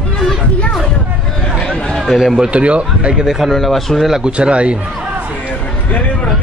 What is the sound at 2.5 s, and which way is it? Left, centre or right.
Speech, right.